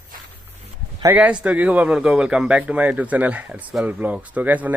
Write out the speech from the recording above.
Hi guys, তো কি খবৰ আপোনালোকৰ? Welcome back to my YouTube channel Etswell Vlogs. তো গাইজ, মানে।